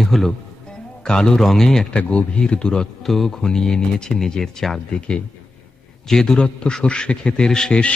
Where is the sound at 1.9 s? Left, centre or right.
Left.